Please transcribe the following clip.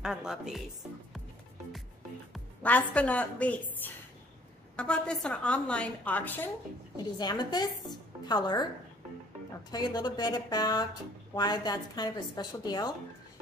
I love these. Last but not least, I bought this on an online auction. It is amethyst color. I'll tell you a little bit about why that's kind of a special deal.